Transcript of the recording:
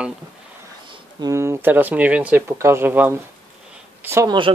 Teraz mniej więcej pokażę Wam, co możemy.